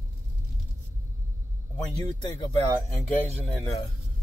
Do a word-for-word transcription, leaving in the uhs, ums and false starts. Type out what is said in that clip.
When you think about engaging in a